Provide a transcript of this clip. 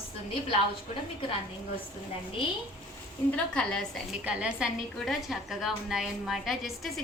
వస్తుంది. బ్లౌజ్ కూడా మీకు రన్నింగ్ వస్తుందండి. ఇందులో కలర్స్ అండి, కలర్స్ అన్నీ కూడా చక్కగా ఉన్నాయన్నమాట. జస్ట్.